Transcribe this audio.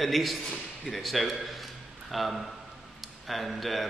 At least, you know, so,